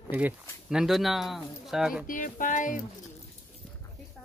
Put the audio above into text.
Sige. Nandun na sa akin. Tier 5.